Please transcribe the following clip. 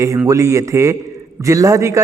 हिंगोली येथे जिल्हाधिकारी.